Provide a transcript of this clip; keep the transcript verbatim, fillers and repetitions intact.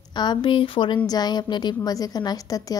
आप भी फ़ौरन जाएँ, अपने लिए मज़े का नाश्ता तैयार।